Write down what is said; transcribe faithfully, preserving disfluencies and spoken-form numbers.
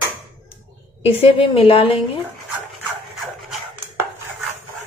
इसे भी मिला लेंगे।